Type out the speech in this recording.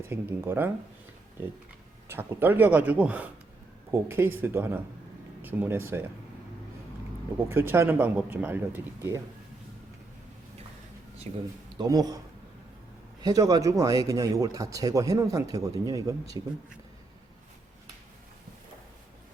생긴 거랑 이제 자꾸 떨겨가지고 그 케이스도 하나 주문했어요. 요거 교체하는 방법 좀 알려드릴게요. 지금 너무 해져가지고 아예 그냥 요걸 다 제거해 놓은 상태거든요. 이건 지금.